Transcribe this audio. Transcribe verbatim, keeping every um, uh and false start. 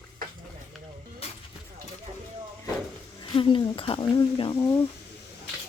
หาหนึ่งเขาเนาะพี่น้องโอ้